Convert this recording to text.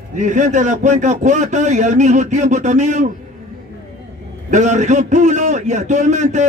Dirigente de la cuenca Coata y al mismo tiempo también de la región Puno y actualmente